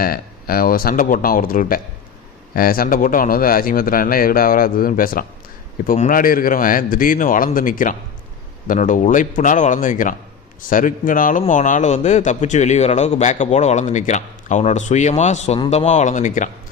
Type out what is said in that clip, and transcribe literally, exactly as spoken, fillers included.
ஒரு சண்டை போட்டான் ஒருத்தர்கிட்ட. சண்டை போட்டு அவனை வந்து அசிங்கமத்துறான், எல்லாம் எகடா வராதுன்னு பேசுகிறான். இப்போ முன்னாடி இருக்கிறவன் திடீர்னு வளர்ந்து நிற்கிறான், தன்னோட உழைப்புனால வளர்ந்து நிற்கிறான். சறுக்குனாலும் அவனால் வந்து தப்பிச்சு வெளியே வர அளவுக்கு பேக்கப்போடு வளர்ந்து நிற்கிறான். அவனோட சுயமாக சொந்தமாக வளர்ந்து நிற்கிறான்.